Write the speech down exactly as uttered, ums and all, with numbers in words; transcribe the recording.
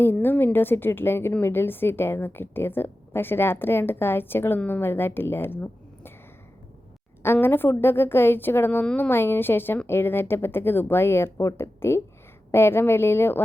ഇന്നും window seat കിട്ടില്ല, എനിക്കൊരു മിഡിൽ സീറ്റായിരുന്നു കിട്ടിയത്. പക്ഷേ രാത്രി കണ്ട് കാഴ്ചകളൊന്നും വലുതായിട്ടില്ലായിരുന്നു. അങ്ങനെ ഫുഡൊക്കെ കഴിച്ച് കിടന്നൊന്ന് മയങ്ങിയതിന് ശേഷം എഴുന്നേറ്റപ്പോഴത്തേക്ക് ദുബായ് എയർപോർട്ടെത്തി. വേഗം വെളിയിൽ.